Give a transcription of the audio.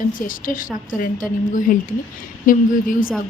ಎಷ್ಟೆಷ್ಟು ಹಾಕ್ತಾರೆ ಅಂತ ನಿಮಗೂ ಹೇಳ್ತೀನಿ. ನಿಮಗೂ ಇದು ಯೂಸ್.